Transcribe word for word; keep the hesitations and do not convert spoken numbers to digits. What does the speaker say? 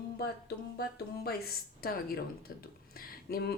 ತುಂಬ ತುಂಬ ತುಂಬ ಇಷ್ಟ ಆಗಿರೋವಂಥದ್ದು. ನಿಮ್ಮ.